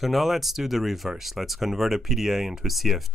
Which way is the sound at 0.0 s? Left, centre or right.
Centre.